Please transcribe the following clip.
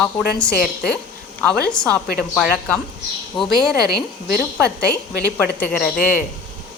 பாகுடன் சேர்த்து அவல் சாப்பிடும் பழக்கம் குபேரரின் விருப்பத்தை வெளிப்படுத்துகிறது.